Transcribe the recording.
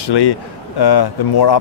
The more